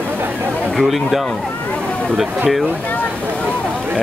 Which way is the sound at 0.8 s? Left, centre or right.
Centre.